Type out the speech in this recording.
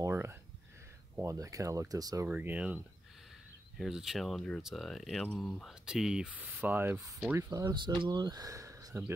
I wanted to kind of look this over again. And here's a Challenger. It's a MT545 says on it. That'd be